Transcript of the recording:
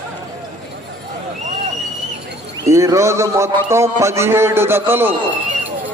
ఈ రోజు మొత్తం 17 జతలు.